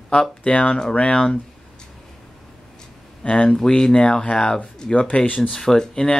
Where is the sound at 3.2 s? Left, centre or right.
Left.